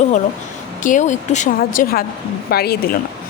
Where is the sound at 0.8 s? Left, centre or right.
Left.